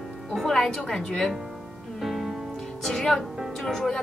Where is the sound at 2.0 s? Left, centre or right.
Centre.